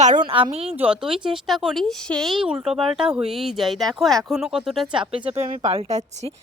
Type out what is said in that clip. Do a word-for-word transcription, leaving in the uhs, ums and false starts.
কারণ আমি যতই চেষ্টা করি সেই উল্টোপাল্টা হয়েই যায়। দেখো এখনও কতটা চাপে চাপে আমি পাল্টাচ্ছি।